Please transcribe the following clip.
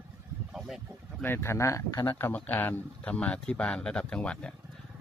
ของแม่กุ ในฐานะคณะกรรมการธรรมาธิบาลระดับจังหวัดเนี่ย